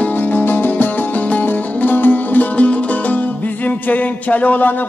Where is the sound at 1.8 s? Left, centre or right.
Left.